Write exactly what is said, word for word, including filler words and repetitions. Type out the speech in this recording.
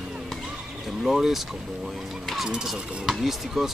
temblores como en accidentes automovilísticos.